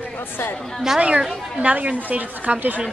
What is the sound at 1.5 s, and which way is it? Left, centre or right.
A woman's voice, right.